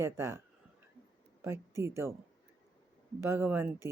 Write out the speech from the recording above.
భక్తితో భగవంతి.